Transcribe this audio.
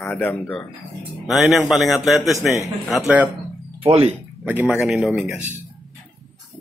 Adam tuh. Nah, ini yang paling atletis nih, atlet voli lagi makan Indomie, guys.